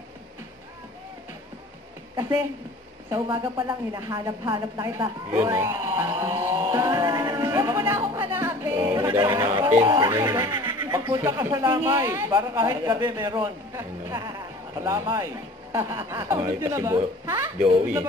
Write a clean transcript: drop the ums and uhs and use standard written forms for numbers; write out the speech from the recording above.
Kasi sa umaga pa lang, hinahanap-hanap na kita. Yun, oh. Huwag mo na akong hanapin. Oo, oh, daw hanapin. Sino yun? Magpunta ka sa lamay para kahit gabi meron. Ano? Sa lamay. Ay, pa si Joey.